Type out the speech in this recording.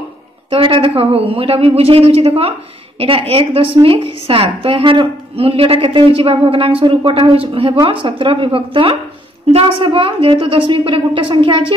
ତ ଏଇଟା ଦେଖ, ହଉ, ମୁଁ ଏଇଟା ବି ବୁଝେଇ ଦଉଛି। ଦେଖ, ଏଇଟା 1.7। ତ ଏହାର ମୂଲ୍ୟଟା କେତେ ହେଉଛି ବା ଭଗ୍ନାଂଶ ରୂପଟା ହେବ 17 ବିଭକ୍ତ 10 ହେବ, ଯେହେତୁ ଦଶମିକ ପରେ ଗୋଟେ ସଂଖ୍ୟା ଅଛି।